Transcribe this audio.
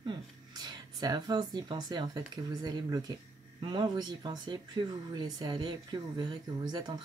C'est à force d'y penser en fait que vous allez bloquer. Moins vous y pensez, plus vous vous laissez aller, plus vous verrez que vous êtes en train